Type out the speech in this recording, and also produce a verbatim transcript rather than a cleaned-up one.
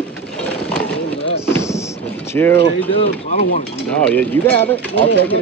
Look at you. J Dubs. I don't want it. No, you, you have it. I'll take it.